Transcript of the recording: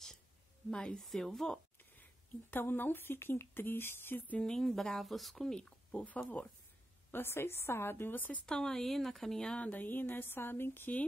Mas eu vou. Então não fiquem tristes e nem bravos comigo, por favor. Vocês sabem, vocês estão aí na caminhada aí, né? Sabem que